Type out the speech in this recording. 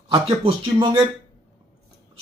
আজকে পশ্চিমবঙ্গের।